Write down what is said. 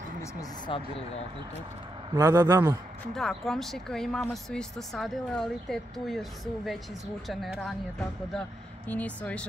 Mi smo zasadili ovo i to. Mlada dama. Da, komšika i mama su isto sadile, ali te tuje su već izvučene ranije, tako da i nisu više.